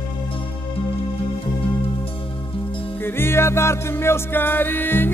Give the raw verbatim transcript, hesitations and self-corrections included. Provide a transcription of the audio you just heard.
Queria dar-te meus carinhos.